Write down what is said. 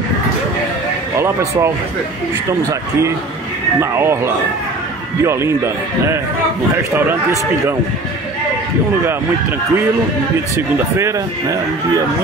Olá pessoal, estamos aqui na Orla de Olinda, né, no restaurante Espigão. É um lugar muito tranquilo, um dia de segunda-feira, né, um dia